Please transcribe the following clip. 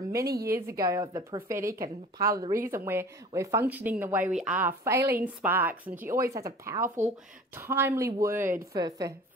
Many years ago of the prophetic, and part of the reason we're functioning the way we are, Faylene Sparks, and she always has a powerful, timely word for